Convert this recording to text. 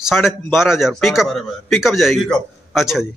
12,500 pickup जाएगी। अच्छा जी।